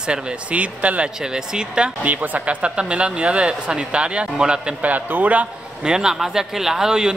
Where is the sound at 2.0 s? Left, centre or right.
Right.